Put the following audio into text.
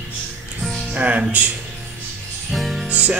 And